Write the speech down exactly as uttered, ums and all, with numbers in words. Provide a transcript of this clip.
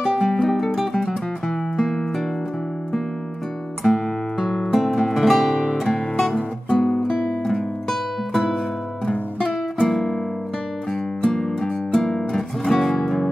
(no speech)